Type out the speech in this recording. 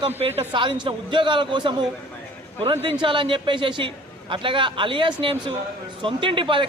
పేరిట సాధించిన ఉద్యోగాల కోసము పునరుద్ధరించాలని చెప్పేసి, అట్లాగా అలియాస్ నేమ్స్ సొంతింటి పథకం.